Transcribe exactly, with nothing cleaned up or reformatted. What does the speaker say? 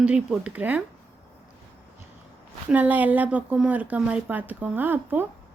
முந்திரி போட்டுக்கிறேன். நல்லா எல்லா பக்கமும் இருக்க மாதிரி பார்த்துக்கோங்க. அப்போது.